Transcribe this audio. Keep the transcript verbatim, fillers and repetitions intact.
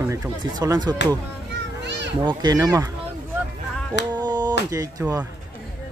Này trồng xịt số lên số tu mua ok nữa mà. Ô, dây chùa.